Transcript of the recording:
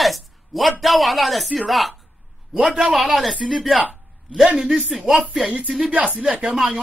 Wọ́n dá wàhálà rẹ̀ sí Iraq, wọ́n dá wàhálà rẹ̀ sí Libya. Lẹ́ni nísìn, wọ́n fi ẹ̀yìn ti Libya sílẹ̀ kẹ́ máa yan.